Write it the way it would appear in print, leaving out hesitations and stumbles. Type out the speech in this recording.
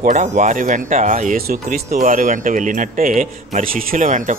కూడా వారి వెంట, యేసుక్రీస్తు వారి వెంట వెళ్ళినట్టే మరి శిష్యుల వెంట.